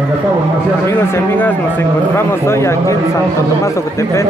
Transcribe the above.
Amigos y amigas, nos encontramos hoy aquí en Santo Tomás Ocotepec.